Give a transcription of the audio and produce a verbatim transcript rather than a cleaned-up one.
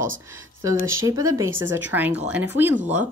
So the shape of the base is a triangle. And if we look